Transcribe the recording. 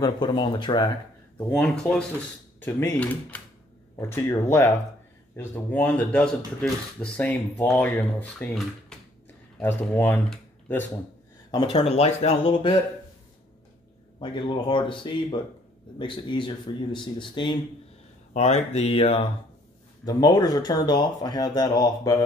Going to put them on the track. The one closest to me, or to your left, is the one that doesn't produce the same volume of steam as the one, this one. I'm going to turn the lights down a little bit. Might get a little hard to see, but it makes it easier for you to see the steam. All right, the motors are turned off. I have that off, but